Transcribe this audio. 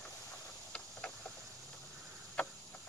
(no speech)